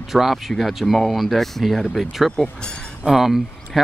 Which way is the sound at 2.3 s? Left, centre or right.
Centre.